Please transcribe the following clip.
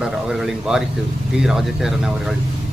அவர்களின் வாரிசு டி. ராஜசேகரன் அவர்கள்.